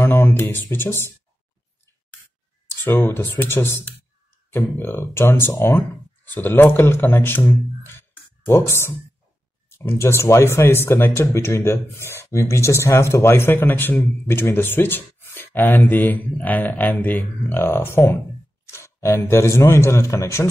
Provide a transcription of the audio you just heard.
Turn on the switches. So the switches turns on. So the local connection works. I mean, just Wi-Fi is connected between the, we just have the Wi-Fi connection between the switch and the phone, and there is no internet connection.